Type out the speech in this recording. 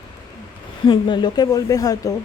লোকে বলবে হয়তো।